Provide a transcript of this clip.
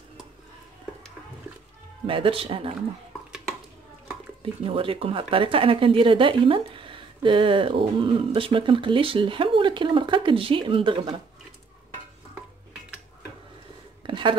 ما درتش أنا الماء. بغيت نوريكم هاد الطريقة، أنا كنديرها دائما باش ما كنقليش اللحم، ولكن المرقه كتجي مدغمره. كنحرك.